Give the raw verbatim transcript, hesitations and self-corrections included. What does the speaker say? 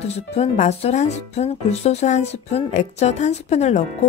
두 스푼, 맛술 한 스푼, 굴소스 한 스푼, 액젓 한 스푼을 넣고.